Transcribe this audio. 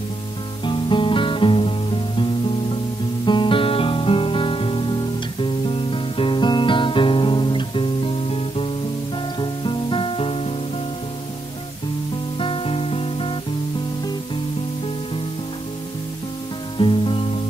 (no speech)